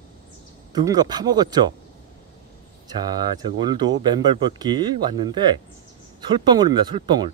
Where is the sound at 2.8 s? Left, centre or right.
Centre.